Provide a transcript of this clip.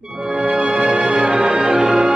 (no speech)